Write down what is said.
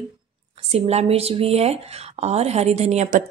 शिमला मिर्च भी है और हरी धनिया पत्ती।